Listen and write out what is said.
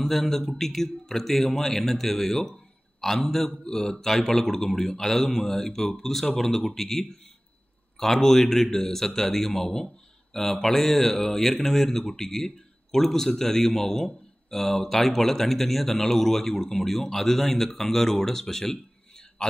அந்தந்த குட்டிக்கு பிரத்யேகமாக என்ன தேவையோ அந்த தாய்ப்பாலை கொடுக்க முடியும். அதாவது இப்போ புதுசாக பிறந்த குட்டிக்கு கார்போஹைட்ரேட் சத்து அதிகமாகவும், பழைய ஏற்கனவே இருந்த குட்டிக்கு கொழுப்பு சத்து அதிகமாகவும் தாய்ப்பாலை தனித்தனியாக தன்னால் உருவாக்கி கொடுக்க முடியும். அதுதான் இந்த கங்காருவோட ஸ்பெஷல்.